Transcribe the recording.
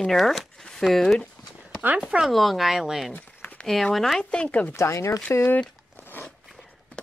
Diner food. I'm from Long Island, and when I think of diner food,